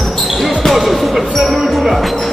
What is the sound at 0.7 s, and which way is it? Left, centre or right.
Basketball bounce, centre.